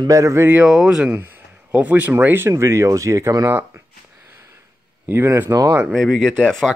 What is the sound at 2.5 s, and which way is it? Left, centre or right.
Speech, right.